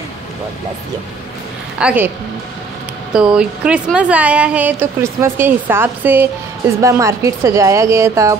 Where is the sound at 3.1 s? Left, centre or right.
Centre.